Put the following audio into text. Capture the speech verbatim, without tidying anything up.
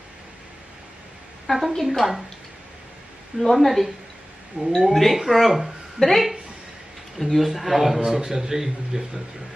อ่ะต้องกินก่อน ล้นน่ะดิ Drick, bro. Drick. Just det här. Ja, jag ska också jag inte drifta, tror jag.